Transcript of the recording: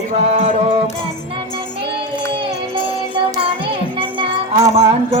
வாரோம். ஆமான்.